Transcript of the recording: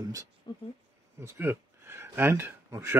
That's good. And I'll show.